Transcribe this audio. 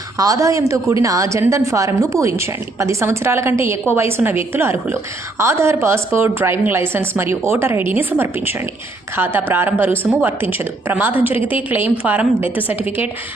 ఆదాయంతో కూడిన జన్ధన్ ఫారంను పూరించండి. 10 సంవత్సరాల కంటే ఎక్కువ వయసున్న వ్యక్తులు అర్హులు. ఆధార్, passport, driving licence మరియు ఓటర్ ఐడిని సమర్పించండి. ఖాతా ప్రారంభ రుసుము వర్తించదు. ప్రమాదం జరిగితే claim form, death certificate.